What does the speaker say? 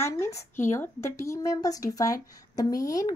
Means here the team members define the main